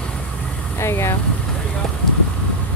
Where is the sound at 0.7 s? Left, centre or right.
Left.